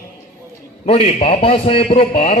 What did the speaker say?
ನೋಡಿ, ಬಾಬಾ ಸಾಹೇಬರು ಭಾರತ.